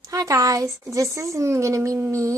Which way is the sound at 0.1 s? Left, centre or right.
Right.